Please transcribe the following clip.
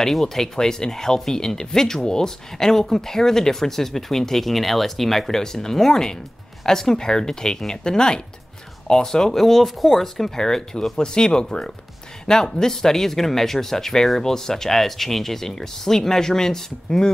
Study will take place in healthy individuals, and it will compare the differences between taking an LSD microdose in the morning as compared to taking it the night. Also, it will of course compare it to a placebo group. Now, this study is going to measure such variables such as changes in your sleep measurements, mood,